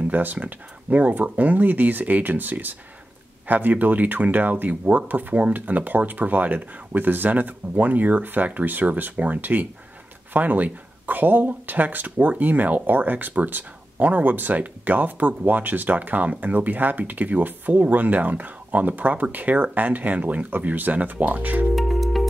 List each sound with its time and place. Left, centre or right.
0.1 s speech: right
21.7 s music: centre